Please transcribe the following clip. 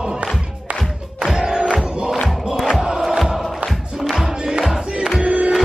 Sum Andreas.